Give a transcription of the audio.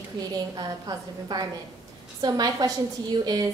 Creating a positive environment. So my question to you is,